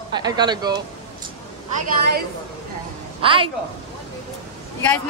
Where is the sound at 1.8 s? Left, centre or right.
Right.